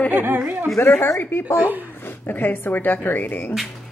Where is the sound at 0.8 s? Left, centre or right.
Left.